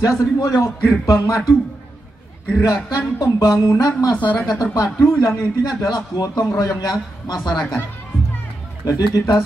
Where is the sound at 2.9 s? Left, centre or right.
Left.